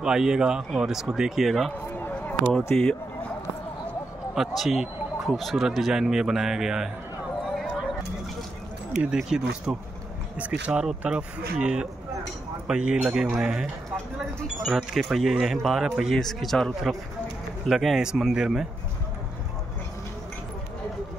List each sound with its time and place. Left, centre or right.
0.0 s speech: centre
2.0 s a sound: left
2.5 s speech: centre
4.4 s speech: centre
9.1 s speech: centre
14.7 s speech: centre
16.2 s speech: centre